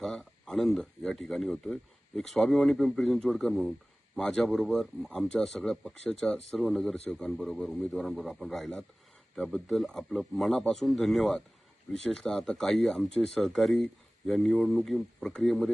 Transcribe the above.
आनंद या ठिकाणी होतोय. एक स्वाभिमानी पिंपरी चिंचवडकर म्हणून माझ्याबरोबर आमच्या सगळ्या पक्षाच्या सर्व नगरसेवकांबरोबर, उमेदवारांबरोबर आपण राहिलात, त्याबद्दल आपलं मनापासून धन्यवाद. विशेषतः आता काही आमचे सहकारी या निवडणुकी प्रक्रियेमध्ये.